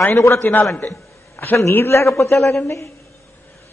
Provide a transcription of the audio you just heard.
ఆయన కూడా తినాలంటే. అసలు నీరు లేకపోతే ఎలాగండి?